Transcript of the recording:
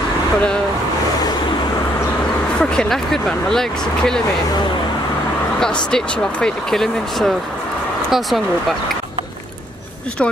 But freaking knackered, man. My legs are killing me. Oh, got a stitch on my feet are killing me, so that's a long walk back. Just